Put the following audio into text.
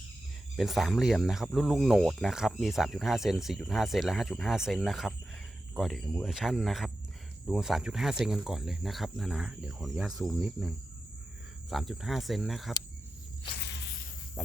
เป็นสามเหลี่ยมนะครับ รุ่นลุงโหนดนะครับ มี 3.5 เซน 4.5 เซนและ 5.5 เซนนะครับ ก็เดี๋ยวดู action นะครับ ดู 3.5 เซนกันก่อนเลยนะครับนะเดี๋ยวขออนุญาตซูมนิดนึง 3.5 เซนนะครับ